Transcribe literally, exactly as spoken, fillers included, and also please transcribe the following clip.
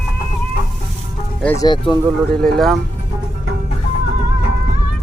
এই যে তন্দুর রুটি নিলাম।